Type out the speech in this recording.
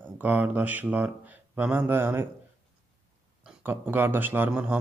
Qardaşlar və mən də yəni qardaşlarımın.